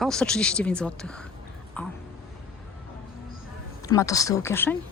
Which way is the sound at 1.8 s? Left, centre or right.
Centre.